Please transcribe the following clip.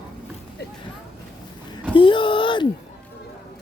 Yan!